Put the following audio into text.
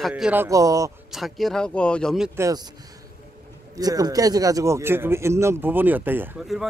찻길하고 요 밑에 지금 깨져가지고 지금 있는 부분이 어때요? 일반.